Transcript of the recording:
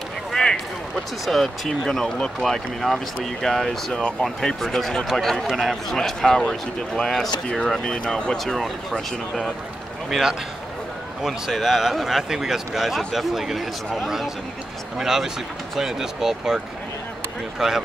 What's this team going to look like? I mean, obviously you guys on paper doesn't look like you're going to have as much power as you did last year. I mean, what's your own impression of that? I mean, I wouldn't say that. I mean, I think we got some guys that are definitely going to hit some home runs. And I mean, obviously playing at this ballpark, you're going to probably have